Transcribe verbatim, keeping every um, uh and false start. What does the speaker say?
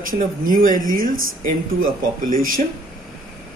Of new alleles into a population.